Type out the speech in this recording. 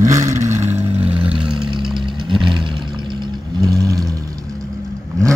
(no speech)